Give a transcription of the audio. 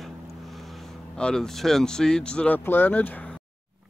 Out of the 10 seeds that I planted.